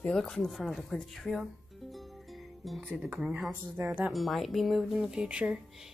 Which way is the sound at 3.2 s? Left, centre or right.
Centre.